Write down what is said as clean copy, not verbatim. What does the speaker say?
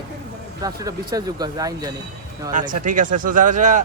রাষ্ট্রটা বিশ্বাসযোগ্য আছে, আইন জানি। আচ্ছা ঠিক আছে। সো যারা যারা